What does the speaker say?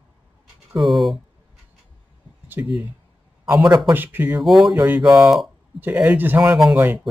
아모레퍼시픽이고 여기가 이제 LG 생활건강 있고요.